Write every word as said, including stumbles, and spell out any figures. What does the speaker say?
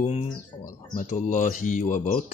Warahmatullahi wabarakatuh.